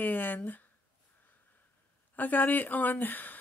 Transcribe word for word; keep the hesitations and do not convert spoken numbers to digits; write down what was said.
And I got it on